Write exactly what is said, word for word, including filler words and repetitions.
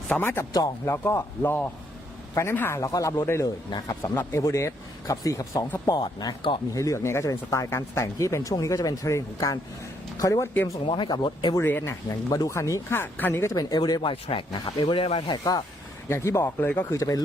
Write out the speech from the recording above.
สามารถจับจองแล้วก็รอ ไฟแนนซ์ผ่านแล้วก็รับรถได้เลยนะครับสำหรับ e v e r e s t ขับ สี่ ขับ สอง สปอร์ตนะก็มีให้เลือกเนี่ยก็จะเป็นสไตล์การแต่งที่เป็นช่วงนี้ก็จะเป็นเทรนด์ของการ เขาเรียกว่าเตรียมส่งมอบให้กับรถ e v e r e s t นะอย่างมาดูคันนี้ค่ะคันนี้ก็จะเป็น e v e r e s t Wildtrak นะครับ e v e r e s t Wildtrak ก็อย่างที่บอกเลยก็คือจะเป็น